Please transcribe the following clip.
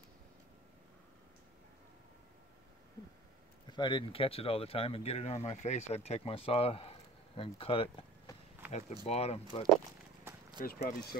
If I didn't catch it all the time and get it on my face, I'd take my saw and cut it at the bottom, but there's probably so